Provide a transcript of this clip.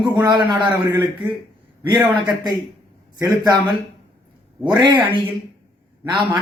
குணாள நாடார் அவர்களுக்கு வீர வணக்கத்தை செலுத்தாமல் ஒரே அணியில் நாம்.